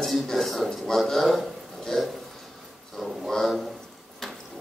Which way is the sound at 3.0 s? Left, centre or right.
Centre.